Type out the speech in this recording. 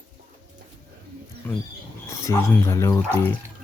शिजून झाले होते.